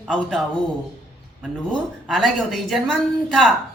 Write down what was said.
అవుతావు. మరి నువ్వు అలాగే అవుతావు. ఈ జన్మంతా.